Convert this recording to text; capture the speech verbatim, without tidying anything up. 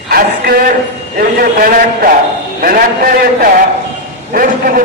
আজকের এই যে ব্যানারটা ব্যানারটা এটা। পোস্ট।